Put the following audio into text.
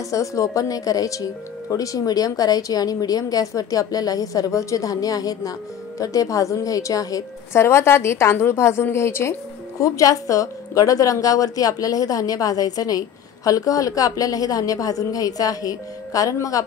असं स्लो पण नाही करायची, थोडीशी मीडियम करायची आणि मीडियम गॅसवरती आपल्याला हे सर्व जे धान्य आहेत ना तर ते भाजून घ्यायचे आहेत. सर्वात आधी तांदूळ भाजून घ्यायचे. खूप जास्त गडद रंगावरती आपल्याला हे धान्य भाजायचं नाही, हलकं हलकं आपल्याला हे धान्य भाजून घ्यायचं आहे, कारण मग.